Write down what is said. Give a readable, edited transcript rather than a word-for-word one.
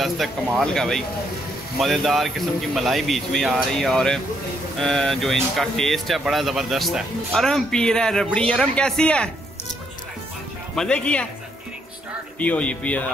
तक कमाल का भाई, मज़ेदार किस्म की मलाई बीच में आ रही है और जो इनका टेस्ट है बड़ा ज़बरदस्त है। अरहम पी रहा है रबड़ी। अरहम कैसी है? मज़े की है? पियो जी पियो।